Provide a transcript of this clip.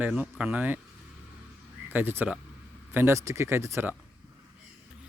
കണ്ണനെ കൈതച്ചിറ, ഫാന്റാസ്റ്റിക് കൈതച്ചിറ.